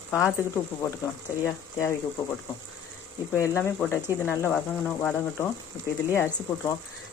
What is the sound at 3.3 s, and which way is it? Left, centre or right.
Speech, centre.